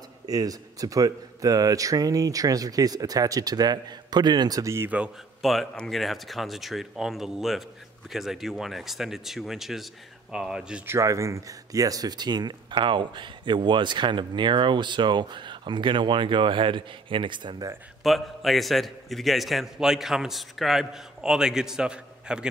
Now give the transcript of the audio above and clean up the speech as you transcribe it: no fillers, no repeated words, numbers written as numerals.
Is to put the tranny transfer case, attach it to that, put it into the Evo, but I'm gonna have to concentrate on the lift because I do want to extend it 2 inches. Just driving the S15 out, it was kind of narrow, so I'm gonna wanna go ahead and extend that. But like I said, if you guys can, like, comment, subscribe, all that good stuff. Have a good